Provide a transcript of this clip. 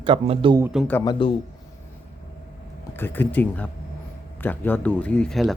กลับมาดูจงกลับมาดู เกิดขึ้นจริงครับ จากยอดดูที่แค่หลัก